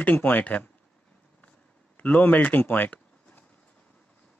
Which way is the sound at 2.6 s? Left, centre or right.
Left.